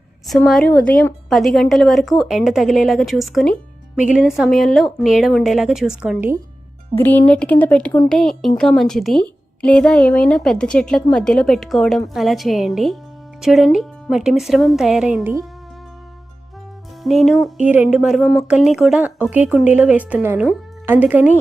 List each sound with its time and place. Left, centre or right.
0.3 s speech: centre
6.9 s speech: centre
17.0 s speech: centre